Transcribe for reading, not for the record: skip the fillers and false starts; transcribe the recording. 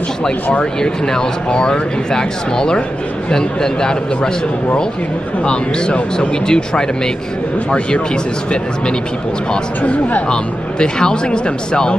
Like our ear canals are in fact smaller than that of the rest of the world. So we do try to make our earpieces fit as many people as possible. The housings themselves.